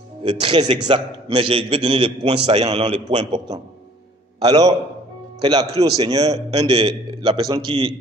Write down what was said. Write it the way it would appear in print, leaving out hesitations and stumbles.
très exact, mais je vais donner les points saillants, là, les points importants. Alors, quand elle a cru au Seigneur, la personne qui